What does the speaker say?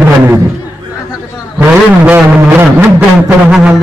Baa layidhi hooyadii waa lama huraan, mid doontaba ha hadle.